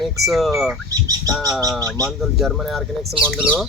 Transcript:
మందులు, Germany Organics మందులు.